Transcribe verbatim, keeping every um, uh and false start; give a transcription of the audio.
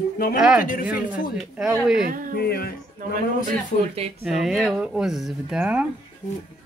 Normalement كنديروا فيه الفول. آه oui. Normalement c'est الفول. إيه، والزبده.